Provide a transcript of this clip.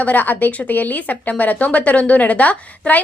ಅವರ ಅಧ್ಯಕ್ಷತೆಯಲ್ಲಿ ಸೆಪ್ಟೆಂಬರ್ 19ರಂದು ನಡೆದ.